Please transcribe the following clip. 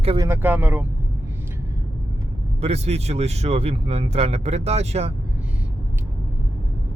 На камеру. Пересвідчили, що вімкнена нейтральна передача.